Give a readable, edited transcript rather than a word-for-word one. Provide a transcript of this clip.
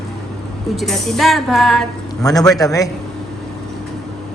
ગુજરાતી દાળ ભાત. મનુભાઈ, તમે?